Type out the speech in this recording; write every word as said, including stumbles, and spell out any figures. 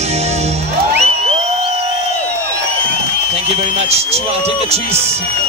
Thank you very much to our dignitaries.